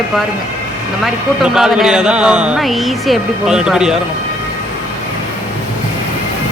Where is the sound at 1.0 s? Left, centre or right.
Centre.